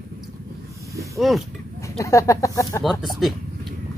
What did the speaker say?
Bahut tasty.